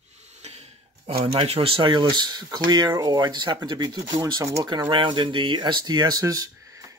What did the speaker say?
Nitrocellulose clear, or I just happen to be doing some looking around in the SDSs.